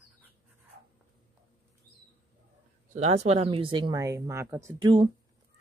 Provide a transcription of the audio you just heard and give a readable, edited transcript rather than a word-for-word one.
So that's what I'm using my marker to do.